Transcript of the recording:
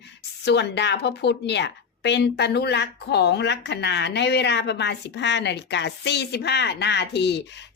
ส่วนดาวพระพุธเนี่ยเป็นตนุลักษณ์ของลัคนาในเวลาประมาณ 15นาฬิกา45 นาที